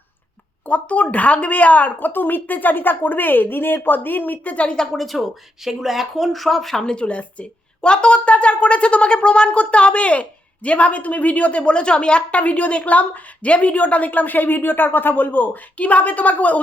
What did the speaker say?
কত ঢাকবে আর কত মিথ্যাচারিতা করবে? দিনের পর দিন মিথ্যাচারিতা করেছো, সেগুলো এখন সব সামনে চলে আসছে। কত অত্যাচার করেছে তোমাকে প্রমাণ করতে হবে। যেভাবে তুমি ভিডিওতে বলেছো, আমি একটা ভিডিও দেখলাম, যে ভিডিওটা দেখলাম সেই ভিডিওটার কথা বলবো। কিভাবে তোমাকে।